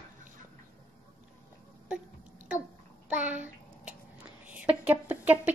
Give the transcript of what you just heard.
Pika.